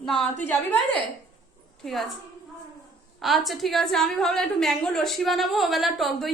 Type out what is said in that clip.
না, তুই যাবি বাইরে? ঠিক আছে, আচ্ছা ঠিক আছে। আমি ভাবলাম একটু ম্যাঙ্গো লস্যি বানাবো, ওবেলা টক দই।